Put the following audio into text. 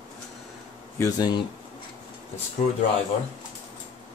Using the screwdriver.